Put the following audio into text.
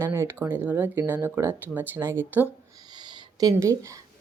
ಇಟ್ಕೊಂಡಿದ್ವಲ್ವ, ಗಿಣ್ಣನೂ ಕೂಡ ತುಂಬ ಚೆನ್ನಾಗಿತ್ತು, ತಿಂದ್ವಿ.